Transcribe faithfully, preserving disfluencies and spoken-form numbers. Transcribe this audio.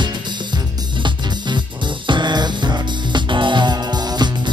(no speech)